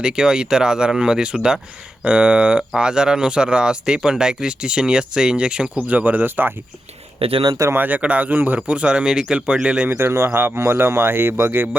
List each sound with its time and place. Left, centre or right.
0.0 s speech: centre
5.7 s speech: right
6.2 s speech: right
7.8 s speech: right
9.0 s speech: centre
9.9 s speech: right